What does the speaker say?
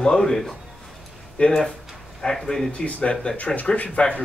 Loaded NF activated T, that transcription factor.